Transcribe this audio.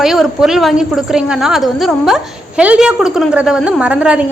ஒரு பொருள் வாங்கி கொடுக்குறீங்கன்னா அது வந்து ரொம்ப ஹெல்த்தியாக கொடுக்கணுங்கிறத வந்து மறந்துடாதீங்க.